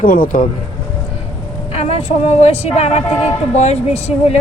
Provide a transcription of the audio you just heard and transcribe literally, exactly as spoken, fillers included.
কেমন হতে হবে? আমার সমবয়সী বা আমার থেকে একটু বয়স বেশি হলেও।